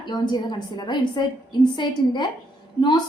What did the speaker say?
Launch ചെയ്ത concealer ഇൻസൈറ്റിന്റെ no.